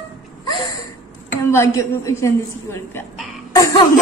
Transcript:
ഞാൻ ബാക്കിയൊക്കെ ചേച്ചിക്ക് കൊടുക്കാം.